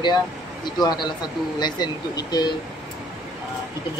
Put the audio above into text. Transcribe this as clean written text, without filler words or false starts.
Itu adalah satu lesson untuk kita. Kita.